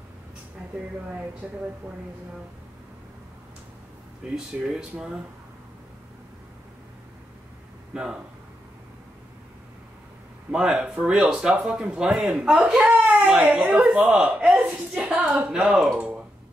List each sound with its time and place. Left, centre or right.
1.4 s speech: centre
4.5 s speech: centre
7.9 s speech: centre
10.5 s speech: centre
15.3 s speech: centre